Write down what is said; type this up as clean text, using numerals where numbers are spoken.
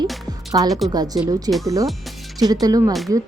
కాళ్ళకు గజ్జలు, చేతిలో చిడతలు మరియు.